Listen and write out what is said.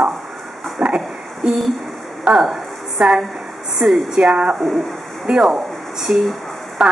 好，来，1、2、3、4加5、6、7、8。